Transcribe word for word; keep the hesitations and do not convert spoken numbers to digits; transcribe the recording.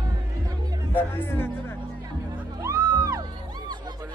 That is it.